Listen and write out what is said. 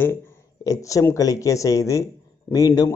எச்சம் கழிக்க செய்து மீண்டும்.